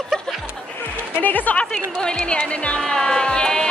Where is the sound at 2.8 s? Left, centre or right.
Centre.